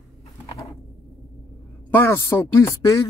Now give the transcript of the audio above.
Para-sol com espelho.